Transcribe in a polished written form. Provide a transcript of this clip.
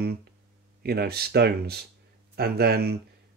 you know, stones, and then